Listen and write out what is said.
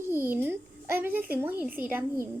หิน เอ้ยไม่ใช่สีม่วงหินสีดำหิน